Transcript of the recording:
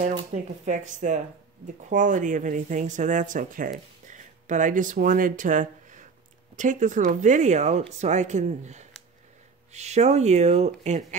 I don't think affects the quality of anything, so that's okay. But I just wanted to take this little video so I can show you and